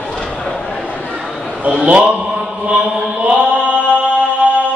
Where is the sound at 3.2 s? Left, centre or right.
Right.